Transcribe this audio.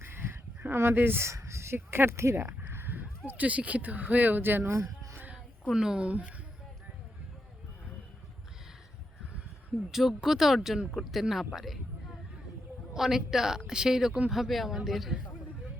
আমাদের শিক্ষার্থীরা উচ্চশিক্ষিত হয়েও যেন কোনো যোগ্যতা অর্জন করতে না পারে, অনেকটা সেই রকমভাবে আমাদের।